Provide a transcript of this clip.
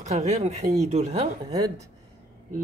بقى غير نحيدوا لها هاد.